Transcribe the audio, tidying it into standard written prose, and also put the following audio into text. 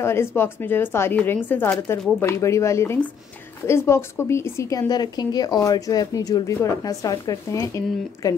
और इस बॉक्स में जो है सारी रिंग्स हैं, ज़्यादातर वो बड़ी बड़ी वाली रिंग्स। तो इस बॉक्स को भी इसी के अंदर रखेंगे और जो है अपनी ज्वेलरी को रखना स्टार्ट करते हैं इन।